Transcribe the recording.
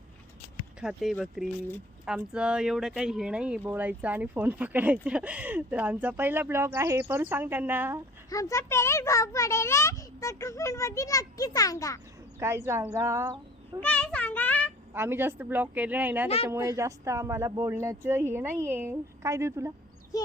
खाते बकरी. आमचं एवढं काही हे नाही बोलायचं आणि फोन पकडायचं. तर आमचा पहिला ब्लॉग आहे. परत सांग त्यांना. आमचा पेरेल भाव पडेल तर कमेंट मध्ये नक्की सांगा. काय सांगा? काय सांगा? आम्ही जास्त ब्लॉग केले नाही ना, त्याच्यामुळे जास्त आम्हाला बोलण्याचं हे नाहीये. काय देऊ तुला?